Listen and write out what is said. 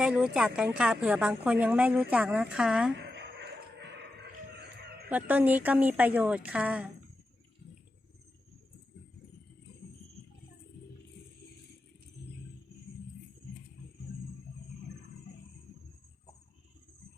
ได้รู้จักกันค่ะเผื่อบางคนยังไม่รู้จักนะคะ ว่าต้นนี้ก็มีประโยชน์ค่ะ